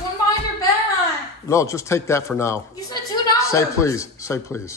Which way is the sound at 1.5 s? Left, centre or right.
Centre.